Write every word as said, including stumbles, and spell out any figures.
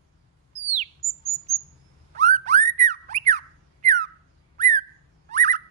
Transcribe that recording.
(no speech)